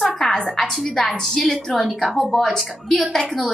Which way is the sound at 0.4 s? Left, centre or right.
Centre.